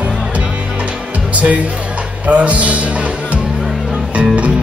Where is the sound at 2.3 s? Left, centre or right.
Right.